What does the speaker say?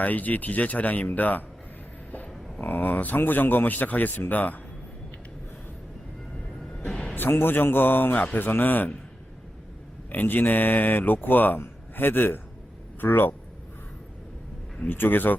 IG 디젤 차량입니다. 상부 점검을 시작하겠습니다. 상부 점검 앞에서는 엔진의 locker arm, 헤드, 블럭 이쪽에서.